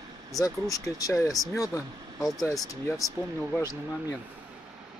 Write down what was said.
За кружкой чая с медом алтайским я вспомнил важный момент.